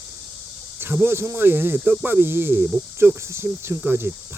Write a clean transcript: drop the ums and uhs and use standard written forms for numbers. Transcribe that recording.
잡어 성어의 떡밥이 목적 수심층까지.